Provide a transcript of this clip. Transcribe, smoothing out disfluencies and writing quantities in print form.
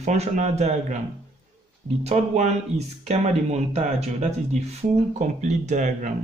Functional diagram. The third one is schema di montaggio, that is the full complete diagram.